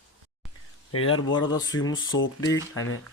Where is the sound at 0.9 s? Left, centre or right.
Left.